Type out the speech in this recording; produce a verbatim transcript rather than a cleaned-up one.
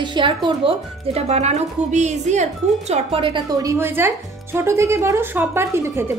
Share করব, যেটা বানানো খুবই ইজি আর খুব চটপট এটা তৈরি হয়ে যায়। ছোট থেকে বড় সববার কিন্তু খেতে।